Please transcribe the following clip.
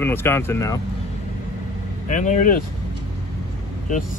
In Wisconsin now. And there it is. Just